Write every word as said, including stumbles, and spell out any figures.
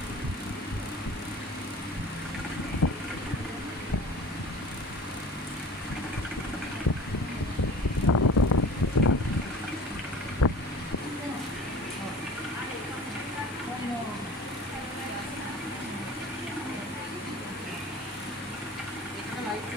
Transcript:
ඒකට ලයිට්.